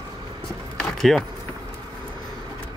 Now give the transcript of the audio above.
Aqui, ó.